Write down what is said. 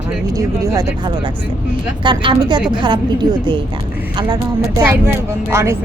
আমার ভিডিওগুলি হয়তো ভালো লাগছে, কারণ আমি তো এত খারাপ ভিডিও দেই না। আল্লাহর রহমতে আমি অনেক।